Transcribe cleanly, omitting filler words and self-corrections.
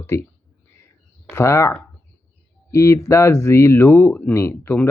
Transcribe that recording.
ফা ইতাজিলুনি, তোমরা।